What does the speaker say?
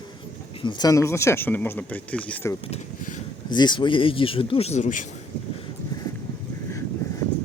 Ну, це не означає, що не можна прийти з'їсти, випити. Зі своєю їжею дуже зручно.